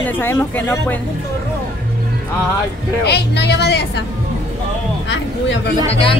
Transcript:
Sabemos que no pueden. Ay, creo. Ey, no lleva de esa. Ay, cuya, pero me está quedando.